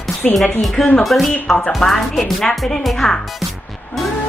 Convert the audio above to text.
4 นาทีครึ่งเราก็รีบออกจากบ้านเผ่นแนบไปได้เลยค่ะ